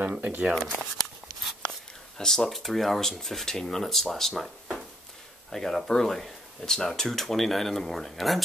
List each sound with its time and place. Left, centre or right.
0.0 s shuffling cards: right
0.4 s speech: centre
2.1 s speech: centre
4.4 s a sound: centre
5.5 s speech: centre